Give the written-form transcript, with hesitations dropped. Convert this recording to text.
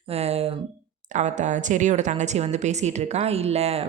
அவ செரியோட தங்கச்சி வந்து பேசிகிட்டு இருக்கா. இல்லை.